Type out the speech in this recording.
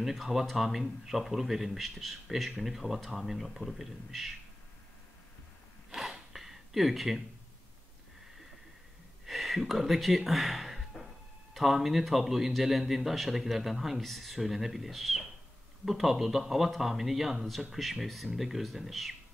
Günlük hava tahmin raporu verilmiştir. 5 günlük hava tahmin raporu verilmiş. Diyor ki yukarıdaki tahmini tablo incelendiğinde aşağıdakilerden hangisi söylenebilir? Bu tabloda hava tahmini yalnızca kış mevsiminde gözlenir.